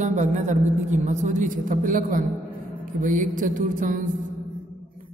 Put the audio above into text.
ભાગના તરબૂચની કિંમત શોધવી છે, તો આપણે લખવાનું કે ભાઈ એક ચતુર્થાંશ.